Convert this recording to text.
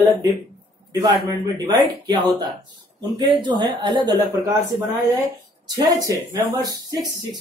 अलग डिपार्टमेंट में डिवाइड किया होता है। उनके जो है अलग अलग प्रकार से बनाए जाए, 6-6 मेंबर्स, 6-6।